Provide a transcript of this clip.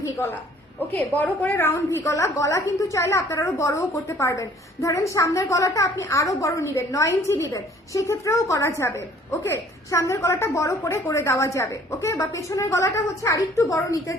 V গলা। ওকে, বড় করে রাউন্ড ভি গলা। গলা কিন্তু চাইলে আপনারা আরো বড়ও করতে পারবেন। ধরেন সামনের গলাটা আপনি আরো বড় নিবেন, 9 ইঞ্চি নিবেন, সেক্ষেত্রেও করা যাবে। ওকে, সামনের গলাটা বড় করে করে দেওয়া যাবে। ওকে, বা পেছনের গলাটা হচ্ছে আরেকটু বড় নিতে।